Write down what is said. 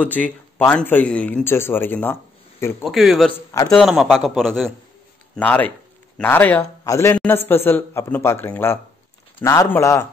பூச்சி 0.5 இன்ச்சஸ் வரைக்கும் தான் இருக்கும். ஓகே வியூவர்ஸ், அடுத்ததாக நம்ம பார்க்க போகிறது நாரை. நாரையா, அதில் என்ன ஸ்பெஷல் அப்படின்னு பார்க்குறீங்களா? நார்மலாக